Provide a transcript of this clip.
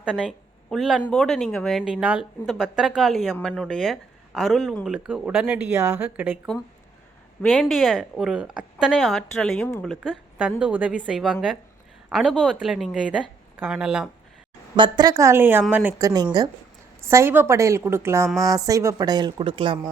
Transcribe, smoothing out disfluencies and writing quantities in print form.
பிரார்த்தனை உள்ளன்போடு நீங்கள் வேண்டினால் இந்த பத்திரகாளி அம்மனுடைய அருள் உங்களுக்கு உடனடியாக கிடைக்கும். வேண்டிய ஒரு அத்தனை ஆற்றலையும் உங்களுக்கு தந்து உதவி செய்வாங்க. அனுபவத்தில் நீங்கள் இதை காணலாம். பத்திரகாளி அம்மனுக்கு நீங்கள் சைவ படையல் கொடுக்கலாமா, அசைவ படையல் கொடுக்கலாமா?